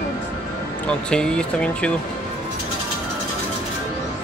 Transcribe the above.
Oh, sí, está bien chido.